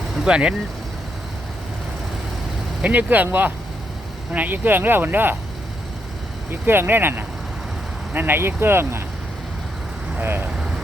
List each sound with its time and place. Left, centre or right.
0.3 s speech: centre
2.8 s speech: right
4.3 s speech: right
6.5 s speech: right
10.2 s speech: right